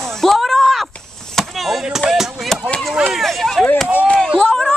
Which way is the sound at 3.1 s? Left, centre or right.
Centre.